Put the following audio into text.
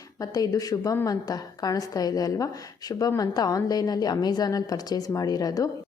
ಮತ್ತು ಇದು ಶುಭಮ್ ಅಂತ ಕಾಣಿಸ್ತಾ ಇದೆ ಅಲ್ವಾ, ಶುಭಮ್ ಅಂತ ಆನ್ಲೈನಲ್ಲಿ ಅಮೆಜಾನ್ನಲ್ಲಿ ಪರ್ಚೇಸ್ ಮಾಡಿರೋದು.